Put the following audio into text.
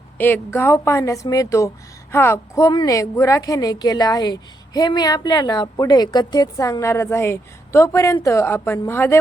एक घाव पाहण्यास मिळतो. हा खोमने गुराख्याने केला आहे, हे मी आपल्याला पुढे कथेत सांगणारच आहे. तोपर्यंत आपण महादेव.